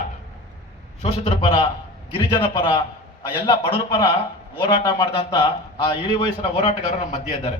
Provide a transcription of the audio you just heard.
ಶೋಷಿತರ ಪರ, ಗಿರಿಜನ ಪರ, ಎಲ್ಲ ಬಡವರ ಪರ ಹೋರಾಟ ಮಾಡಿದಂತ ಆ ಇಳಿ ವಯಸ್ಸಿನ ಹೋರಾಟಗಾರರು ನಮ್ಮ ಮಧ್ಯೆ ಇದ್ದಾರೆ.